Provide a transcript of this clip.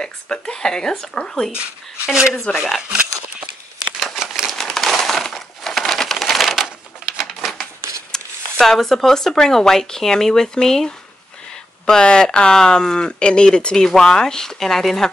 But dang, that's early. Anyway, this is what I got. So I was supposed to bring a white cami with me, but it needed to be washed and I didn't have